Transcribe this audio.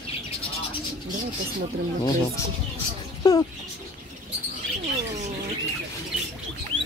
Давай посмотрим на крыску.